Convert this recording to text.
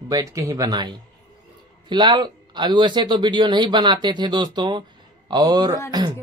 बैठ के ही बनाई। फिलहाल अभी वैसे तो वीडियो नहीं बनाते थे दोस्तों, और।